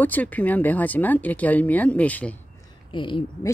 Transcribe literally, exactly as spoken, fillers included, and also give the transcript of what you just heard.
꽃을 피면 매화지만 이렇게 열면 매실. 예, 이